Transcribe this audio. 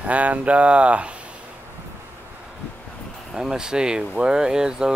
And let me see, where is those